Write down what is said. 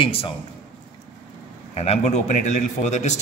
Sound. And I'm going to open it a little further distance.